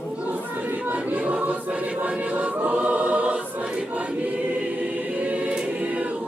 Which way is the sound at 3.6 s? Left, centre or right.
Centre.